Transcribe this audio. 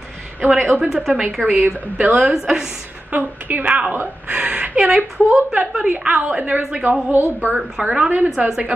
And when I opened up the microwave, billows of smoke came out. And I pulled Bed Buddy out and there was like a whole burnt part on him. And so I was like,